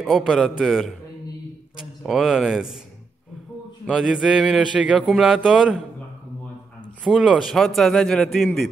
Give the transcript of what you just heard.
Operatőr. Oda néz. Nagy izé minőségi akkumulátor. Fullos, 640-et indít.